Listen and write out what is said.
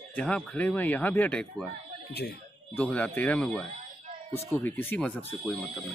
जहां आप खड़े हुए हैं यहाँ भी अटैक हुआ है जी, 2013 में हुआ है, उसको भी किसी मजहब से कोई मतलब नहीं।